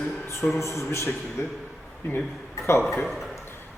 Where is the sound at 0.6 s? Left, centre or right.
Left.